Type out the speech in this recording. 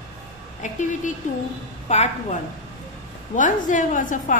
Activity 2, Part 1. Once there was a